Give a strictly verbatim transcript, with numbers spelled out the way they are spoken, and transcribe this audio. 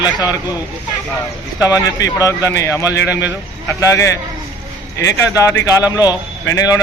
లక్షల వరకు ఆ, ఇస్తామని చెప్పి ఇప్పటివరకు దాన్ని అమలు చేయడం లేదు. అట్లాగే ఏకధాటి కాలంలో పెండింగ్లో.